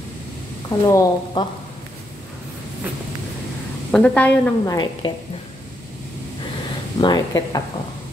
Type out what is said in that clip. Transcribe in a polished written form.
Kaloka. Punta tayo ng market. Market ako.